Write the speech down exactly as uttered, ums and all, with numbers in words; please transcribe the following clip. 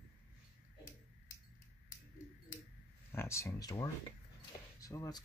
That seems to work. So let's